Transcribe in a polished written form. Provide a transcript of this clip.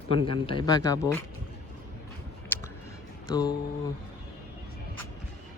কোন গানটাই বা গাবো? তো।